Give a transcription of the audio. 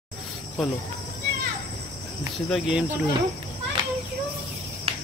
Follow. This is the games room.